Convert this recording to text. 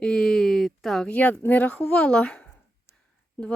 І так, я не рахувала.